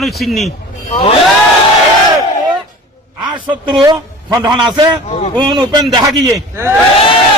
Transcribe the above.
চিন্নি। আঁর শত্রু হন হন আছে, উন ওপেন দেহা গিয়ে।